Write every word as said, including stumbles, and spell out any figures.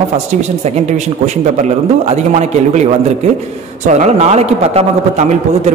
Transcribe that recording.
First revision, second revision question பேப்பர்லேருந்து அதிகமான கேள்விகள் வந்திருக்கு. ஸோ அதனால் நாளைக்கு பத்தாம் வகுப்பு தமிழ் பொதுத் தேர்வு.